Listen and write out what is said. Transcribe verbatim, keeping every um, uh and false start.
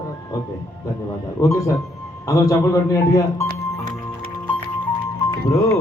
Okay, ధన్యవాదాలు. Okay sir, అందరూ చప్పట్లు కొట్టిన గట్టిగా. ఇప్పుడు.